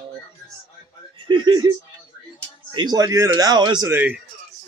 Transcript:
He's letting you in and out, isn't he?